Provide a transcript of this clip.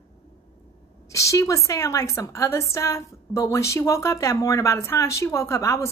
She was saying like some other stuff, but when she woke up that morning, by the time she woke up, I was